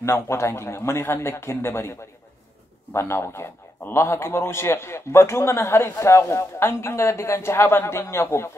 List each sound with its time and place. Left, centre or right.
0.0 s a man's voice: left